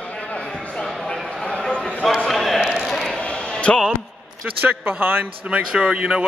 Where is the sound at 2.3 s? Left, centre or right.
Centre.